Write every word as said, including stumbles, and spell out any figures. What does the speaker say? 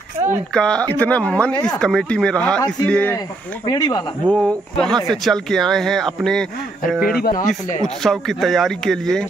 उनका इतना मन इस कमेटी में रहा, इसलिए वो वहां से चल के आए हैं अपने इस उत्सव की तैयारी के लिए।